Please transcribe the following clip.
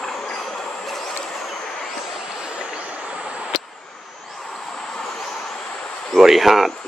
Very hard.